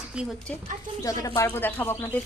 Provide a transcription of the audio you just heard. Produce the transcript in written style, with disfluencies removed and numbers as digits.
কি হচ্ছে, যতটা পারবো দেখাবো আপনাদের।